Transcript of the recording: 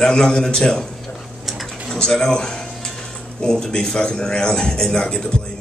I'm not going to tell, because I don't want to be fucking around and not get to play.